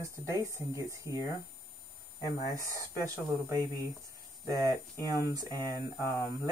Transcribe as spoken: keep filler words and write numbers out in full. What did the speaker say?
Mister Dayson gets here, and my special little baby that Ems and um,